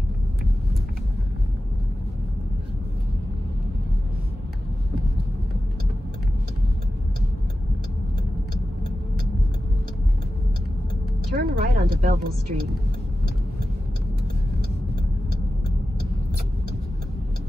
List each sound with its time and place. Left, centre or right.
11.3 s a woman's voice: right